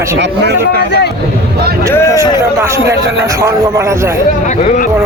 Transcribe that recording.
ছোট ছোট বাছুরের জন্য স্বর্গ বলা যায়। বড়।